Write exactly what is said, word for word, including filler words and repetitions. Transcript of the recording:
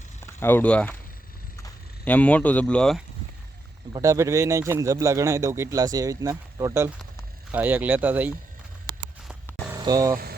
આવડું આ એમ મોટું જબલું આવે. ફટાફટ વેઈ નાખીએ ને જબલા ગણાવી દઉં કેટલા છે એવી રીતના ટોટલ. આ એક લેતા જઈએ તો.